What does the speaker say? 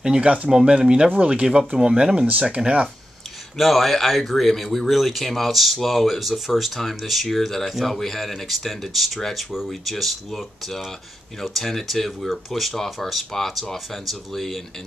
And you got the momentum. You never really gave up the momentum in the second half. No, I agree. I mean, we really came out slow. It was the first time this year that I thought we had an extended stretch where we just looked, tentative. We were pushed off our spots offensively and